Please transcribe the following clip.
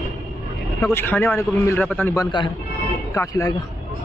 यहाँ कुछ खाने वाने को भी मिल रहा है, पता नहीं बंद का है, क्या खिलाएगा।